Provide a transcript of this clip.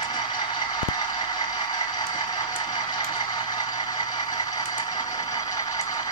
(no speech)